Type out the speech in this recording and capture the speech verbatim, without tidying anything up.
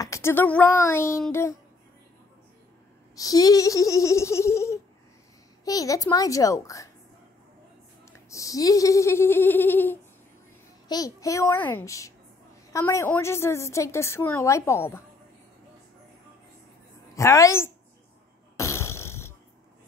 Back to the rind. Hey, that's my joke. Hey, hey, Orange. How many oranges does it take to screw in a light bulb? Hey!